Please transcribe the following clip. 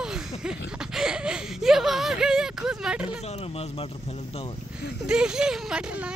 ये वहाँ गई है खुद मटर। मटर फैलता हुआ। देखिए मटर।